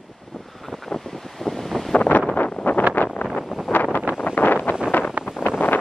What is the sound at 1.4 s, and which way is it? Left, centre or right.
Wind noise, centre.